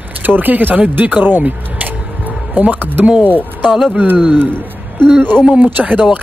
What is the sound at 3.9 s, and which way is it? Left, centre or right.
Speech, right.